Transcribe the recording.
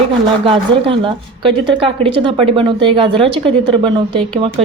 घाला, गाजर घाला. कधी तर काकडीचे धपाटे बनवते, गाजराचे कधी तर बनवते किंवा.